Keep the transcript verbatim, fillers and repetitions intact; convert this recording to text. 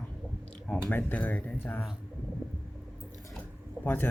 หอมใบเตยด้วยจ้า พอเสร็จ